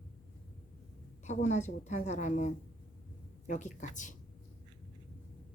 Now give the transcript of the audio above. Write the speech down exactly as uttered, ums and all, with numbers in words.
타고나지 못한 사람은 여기까지.